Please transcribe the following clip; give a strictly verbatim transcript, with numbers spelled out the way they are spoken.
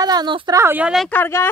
Nos trajo, yo le encargué.